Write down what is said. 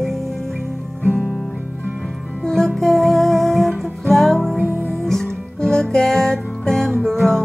Look at the flowers, look at them grow.